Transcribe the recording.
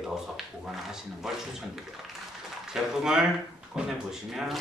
넣어서 보관하시는 걸 추천드려요. 제품을 꺼내 보시면.